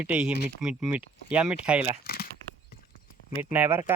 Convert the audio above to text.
मीठ आहे हे, मीठ मीठ मीठ. या मीठ खायला. मीठ नाही बरं का.